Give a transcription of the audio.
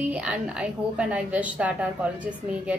And I hope and I wish that our colleges may get